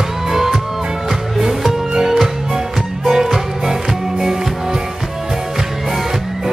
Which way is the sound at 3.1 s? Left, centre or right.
Centre.